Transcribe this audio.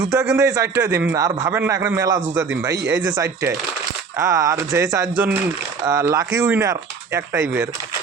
জুতা কিন্তু এই চারটায় দিম, আর ভাবেন না এখন মেলা জুতা দিম ভাই, এই যে চারটায়। আর যে চারজন লাকি উইনার এক টাইপের।